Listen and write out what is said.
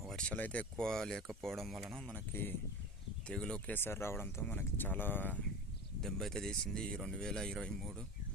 వర్షాలు అయితే ఎక్కువ లేకపోవడం వలన మనకి తెగులు ఒకేసారి రావడంతో మనకి చాలా దెబ్బ అయితే తీసింది ఈ 2023.